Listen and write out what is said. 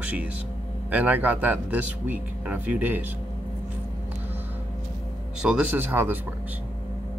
And I got that this week in a few days. So this is how this works.